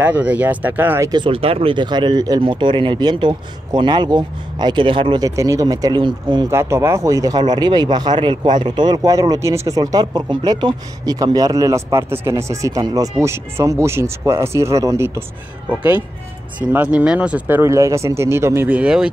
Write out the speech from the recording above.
De allá hasta acá hay que soltarlo y dejar el motor en el viento con algo. Hay que dejarlo detenido, meterle un gato abajo y dejarlo arriba y bajarle el cuadro. Todo el cuadro lo tienes que soltar por completo y cambiarle las partes que necesitan. Los son bushings así redonditos, ok. Sin más ni menos, espero y le hayas entendido mi video.